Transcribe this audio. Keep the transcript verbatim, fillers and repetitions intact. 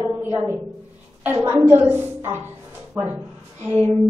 Muy grande. Hermanitos. Ah, bueno. Eh,